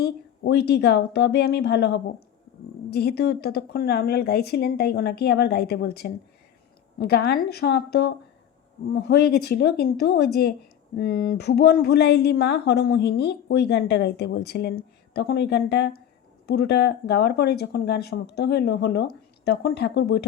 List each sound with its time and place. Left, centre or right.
0.0 s speech: left